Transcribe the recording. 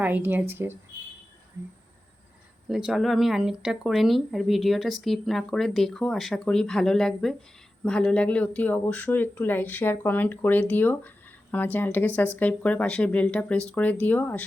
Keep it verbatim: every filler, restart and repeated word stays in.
পাইনি আজকের। তাহলে চলো আমি আর্নিকটা করে নিই, আর ভিডিওটা স্কিপ না করে দেখো, আশা করি ভালো লাগবে। ভালো লাগলে অতি অবশ্যই একটু like, share, comment করে দিও। আমার চ্যানেলটাকে সাবস্ক্রাইব করে পাশের বেলটা প্রেস করে দিও। আশা।